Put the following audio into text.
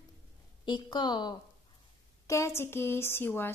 行こう。깨지기 쉬워.